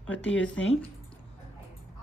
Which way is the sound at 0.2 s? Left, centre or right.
Left.